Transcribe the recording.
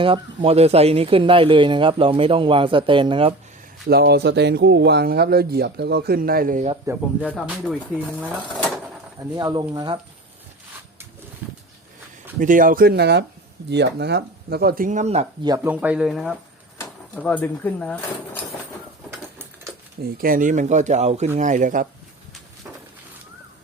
นะครับมอเตอร์ไซค์นี้ขึ้นได้เลยนะครับ เราไม่ต้องวาง stand นะครับ เราเอา stand คู่วางนะครับ แล้วเหยียบแล้วก็ขึ้นได้เลยครับ เดี๋ยวผมจะทำให้ดูอีกทีนึงนะครับ อันนี้เอาลงนะครับ วิธีเอาขึ้นนะครับ เหยียบนะครับ แล้วก็ทิ้งน้ำหนักเหยียบลงไปเลยนะครับ แล้วก็ดึงขึ้นนะครับ นี่แค่นี้มันก็จะเอาขึ้นง่ายแล้วครับ